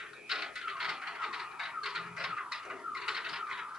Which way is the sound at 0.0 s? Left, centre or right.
Centre.